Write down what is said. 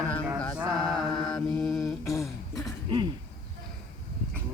Gacchāmi.